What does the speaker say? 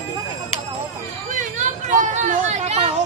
Uy, no, pero.